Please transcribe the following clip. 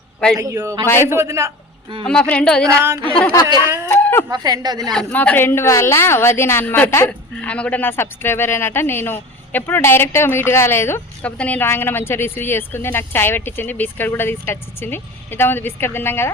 అయ్యో, వైఫ్. వదిన. మా ఫ్రెండ్ వదిన. మా ఫ్రెండ్ వదిన. మా ఫ్రెండ్ వాళ్ళ వదిన అనమాట. ఆమె కూడా నా సబ్స్క్రైబర్ అయినట. నేను ఎప్పుడు డైరెక్ట్గా మీట్ కాలేదు, కాకపోతే నేను రాగానే మంచిగా రిసీవ్ చేసుకుంది. నాకు చాయ్ పెట్టించింది, బిస్కెట్ కూడా తీసుకొచ్చి ఇచ్చింది. ఇంతకుముందు బిస్కెట్ తిన్నాం కదా.